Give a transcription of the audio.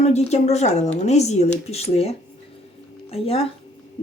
Дітям розжарила, вони з'їли, пішли. А я.